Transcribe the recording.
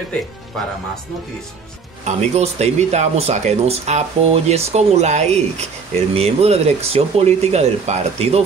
Para más noticias. Amigos, te invitamos a que nos apoyes con un like. El miembro de la dirección política del Partido